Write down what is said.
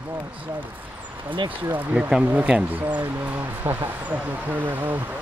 Here comes Mackenzie. Sorry, no. Left my camera at home.